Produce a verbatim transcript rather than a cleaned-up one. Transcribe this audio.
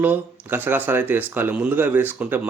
గసగసాలు అయితే వేసుకోవాలి. ముందుగా వేసుకుంటే.